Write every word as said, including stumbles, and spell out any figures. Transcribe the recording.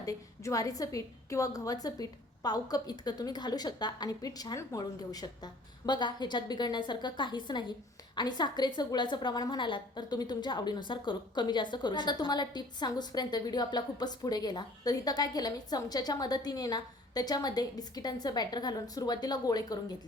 ज्वारीचं पीठ किंवा गव्हाचं पीठ पाव कप इतकं तुम्ही घालू शकता आणि पीठ छान मळून घेऊ शकता. बघा, ह्याच्यात बिघडण्यासारखं काहीच नाही. आणि साखरेचं गुळाचं प्रमाण म्हणालात तर तुम्ही तुमच्या आवडीनुसार करू कमी जास्त करू शकता. आता तुम्हाला टिप्स सांगूसपर्यंत व्हिडिओ आपला खूपच पुढे गेला. तर इथं काय केलं मी, चमच्याच्या मदतीने ना त्याच्यामध्ये बिस्किटांचं बॅटर घालून सुरुवातीला गोळे करून घेतले.